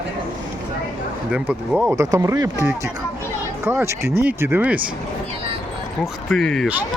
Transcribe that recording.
Вау, так там рибки які. Качки, Нікі, дивись. Ух ти ж.